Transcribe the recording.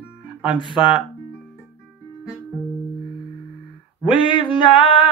I'm fat. We've now.